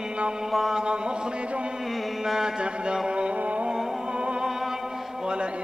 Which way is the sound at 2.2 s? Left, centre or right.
Centre.